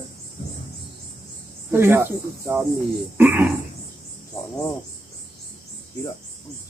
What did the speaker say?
Hei hi chu. Cha mi. Cha lo. Ila.